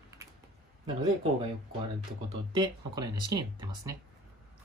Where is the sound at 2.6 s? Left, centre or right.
Centre.